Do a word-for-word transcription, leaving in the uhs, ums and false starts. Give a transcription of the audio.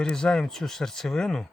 Вирізаємо цю серцевину.